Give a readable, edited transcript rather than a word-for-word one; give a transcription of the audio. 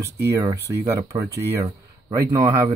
Here, so you got to purchase here. Right now I have it.